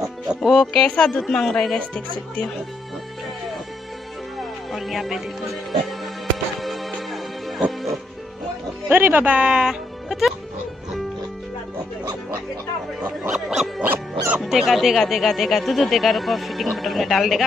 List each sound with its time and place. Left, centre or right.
0.4 s speech: centre
1.8 s speech: left
4.4 s speech: centre
6.6 s music: centre
8.8 s speech: right
9.2 s speech: right
9.5 s music: centre
10.0 s speech: centre
13.3 s a sound: centre
13.8 s music: right
14.4 s speech: centre